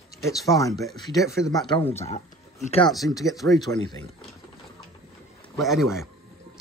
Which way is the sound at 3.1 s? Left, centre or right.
Centre.